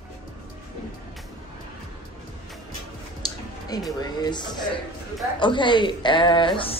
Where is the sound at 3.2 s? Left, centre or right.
Centre.